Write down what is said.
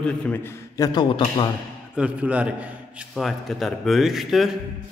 Gördüyünüz kimi yataq otaqları ölçüləri kifayət qədər böyükdür.